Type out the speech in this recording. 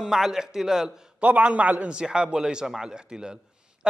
مع الاحتلال؟ طبعا مع الانسحاب وليس مع الاحتلال.